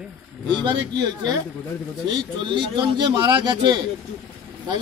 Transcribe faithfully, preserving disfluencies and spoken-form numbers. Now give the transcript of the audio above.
এইবারে কি হয়েছে, সেই চল্লিশ জন যে মারা গেছে।